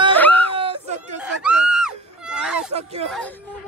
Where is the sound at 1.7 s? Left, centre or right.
Centre.